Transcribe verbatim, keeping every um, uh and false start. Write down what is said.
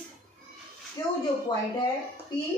Q जो point है, P.